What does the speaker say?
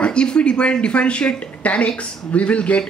If we differentiate tan x, we will get